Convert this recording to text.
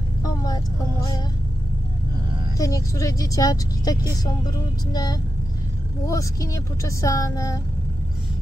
O matko moja. Te niektóre dzieciaczki takie są brudne, włoski niepoczesane.